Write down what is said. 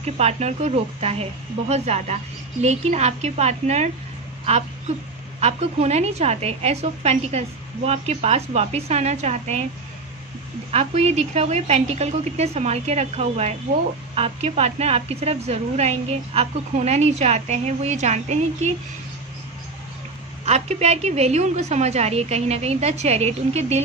आपके पार्टनर को रोकता है बहुत ज़्यादा, लेकिन आपके पार्टनर आपको खोना नहीं चाहते। S of pentacles, वो आपके पास वापस आना चाहते हैं। आपको ये दिख रहा होगा ये पेंटिकल को कितने संभाल के रखा हुआ है। वो आपके पार्टनर आपकी तरफ ज़रूर आएंगे, आपको खोना नहीं चाहते हैं। वो ये जानते हैं कि आपके प्यार की वैल्यू उनको समझ आ रही है कहीं ना कहीं। The chariot, उनके दिल।